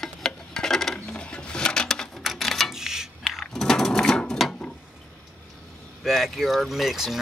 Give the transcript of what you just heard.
Backyard mixing.